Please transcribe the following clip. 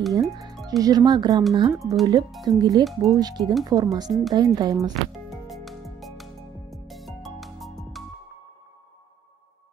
Кейін 120 граммнан бөліп дөңгелек булочкидің формасын дайындаймыз.